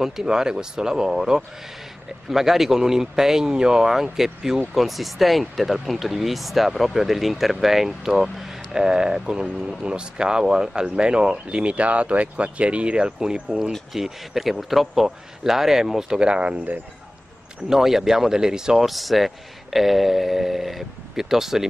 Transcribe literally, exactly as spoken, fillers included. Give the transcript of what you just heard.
Continuare questo lavoro, magari con un impegno anche più consistente dal punto di vista proprio dell'intervento, eh, con un, uno scavo almeno limitato, ecco, a chiarire alcuni punti, perché purtroppo l'area è molto grande. Noi abbiamo delle risorse eh, piuttosto limitate.